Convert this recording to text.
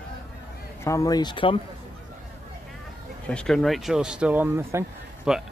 Families come. Jessica and Rachel are still on the thing, but